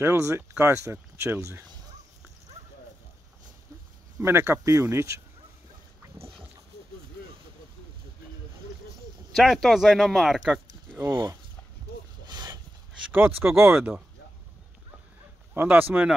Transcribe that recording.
Chelsea, kaj ste Chelsea? Me ne kapiju nič. Čaj je to za ena marka, ovo? Škotsko govedo. Onda smo ena.